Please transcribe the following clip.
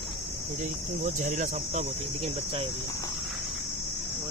ये देखिए बहुत जहरीला सांप था बहुत ही, लेकिन बच्चा है अभी।